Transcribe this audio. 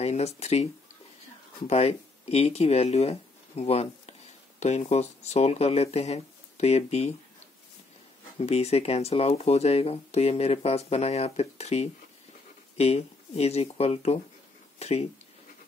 -3 by ए की value है 1। तो इनको सोल्व कर लेते हैं, तो ये b b से कैंसिल आउट हो जाएगा। तो ये मेरे पास बना यहाँ पे 3a is equal to 3।